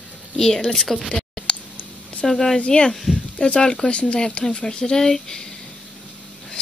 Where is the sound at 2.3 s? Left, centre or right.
Centre.